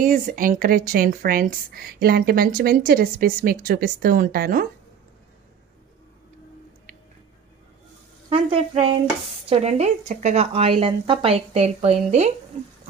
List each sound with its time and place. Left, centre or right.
0.0 s a woman's voice: right
8.3 s speech: right